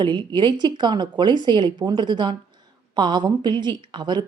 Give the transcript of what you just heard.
இறைச்சிக்கான கொலை செயலை போன்றதுதான். பாவம் பில்ஜி, அவருக்கு.